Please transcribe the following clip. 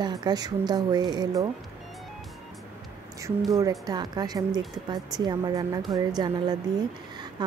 আকাশ সন্ধ্যা হয়ে এলো, সুন্দর একটা আকাশ আমি দেখতে পাচ্ছি আমার রান্নাঘরের জানালা দিয়ে।